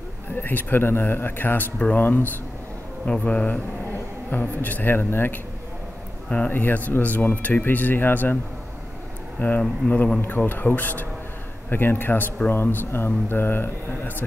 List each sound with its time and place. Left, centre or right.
0.4 s speech: left
1.8 s speech: left
3.1 s speech: left
6.2 s speech: left
9.6 s speech: left
10.2 s speech: left